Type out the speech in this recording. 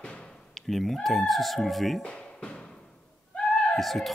Les montagnes se soulevaient et se